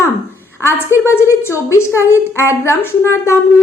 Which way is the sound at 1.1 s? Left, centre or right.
Left.